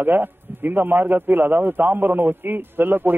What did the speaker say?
இந்த மார்க்கத்தில், அதாவது தாம்பரம் நோக்கி செல்லக்கூடிய